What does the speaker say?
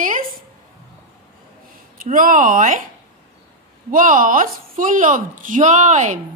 Is Roy was full of joy.